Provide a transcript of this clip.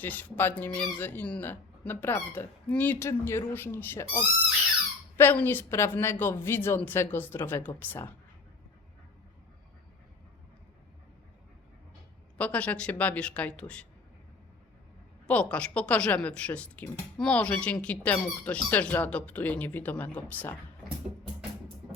Gdzieś wpadnie między inne. Naprawdę, niczym nie różni się od w pełni sprawnego, widzącego, zdrowego psa. Pokaż, jak się bawisz, Kajtuś. Pokaż, pokażemy wszystkim. Może dzięki temu ktoś też zaadoptuje niewidomego psa.